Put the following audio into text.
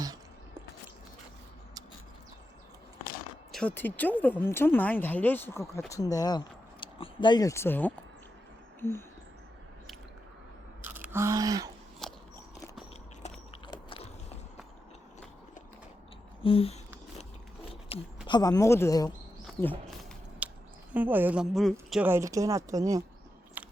저 뒤쪽으로 엄청 많이 달려있을 것 같은데 안 달렸어요. 아, 밥 안 먹어도 돼요. 그냥 형부가 여기다 물 제가 이렇게 해놨더니.